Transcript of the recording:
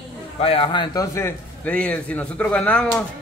Vaya, ajá, entonces le dije, si nosotros ganamos,